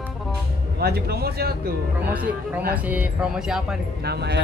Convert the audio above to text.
Wajib promosi tuh. Promosi, promosi, promosi apa nih? Nama.